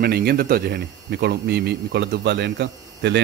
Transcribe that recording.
އިނގެން ދެއްތޯ ޖެހެނީ. މިކޮޅު މިކޮޅަށް ދުއްވާ ލޭންކަން، ދެ ލޭން.